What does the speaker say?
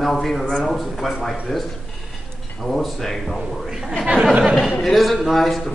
Malvina Reynolds. It went like this. I won't sing, don't worry. It isn't nice to